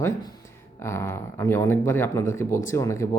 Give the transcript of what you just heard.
হয়। আমি অনেকবারই আপনাদেরকে বলছি, অনেকে।